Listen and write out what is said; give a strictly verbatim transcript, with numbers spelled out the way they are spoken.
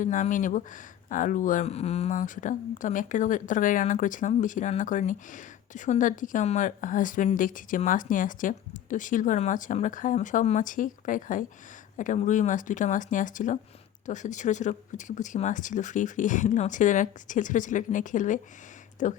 নামিয়ে নেব আলু আর মাংসটা। তো আমি একটা তরকারি রান্না করেছিলাম, বেশি রান্না করিনি। তো সন্ধ্যার দিকে আমার হাজব্যান্ড দেখছি যে মাছ নিয়ে আসছে। তো সিলভার মাছ আমরা খাই, আমরা সব মাছই প্রায় খাই। একটা রুই মাছ, দুইটা মাছ নিয়ে আসছিলো। তো ওর সাথে ছোটো ছোটো পুচকি পুচকি মাছ ছিল, ফ্রি ফ্রি। এগুলো আমার ছেলেরা, ছেলে ছোটো ছেলেটা নিয়ে খেলবে। তো।